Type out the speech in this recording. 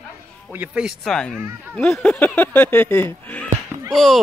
What you FaceTiming? Oh.